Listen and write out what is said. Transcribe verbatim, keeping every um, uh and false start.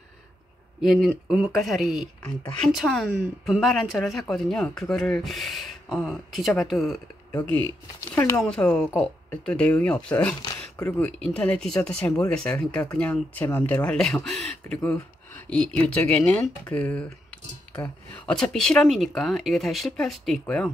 얘는 우뭇가사리, 아, 그러니까 한천, 분말 한천을 샀거든요. 그거를 어, 뒤져봐도 여기 설명서가 또 내용이 없어요. 그리고 인터넷 뒤져도 잘 모르겠어요. 그러니까 그냥 제 맘대로 할래요. 그리고 이, 이쪽에는 그, 그러니까 어차피 실험이니까 이게 다 실패할 수도 있고요.